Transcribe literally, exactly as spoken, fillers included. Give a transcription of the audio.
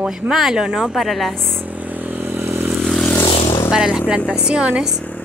O es malo, ¿no? Para las, para las plantaciones.